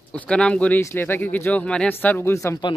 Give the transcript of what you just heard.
उसका नाम गुनी इसलिए था क्योंकि जो हमारे यहाँ सर्वगुण संपन्न।